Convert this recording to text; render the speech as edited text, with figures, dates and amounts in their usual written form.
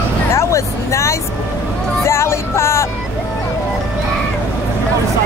That was nice, Zalipop.